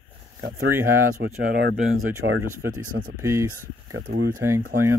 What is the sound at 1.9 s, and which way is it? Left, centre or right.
Speech, right.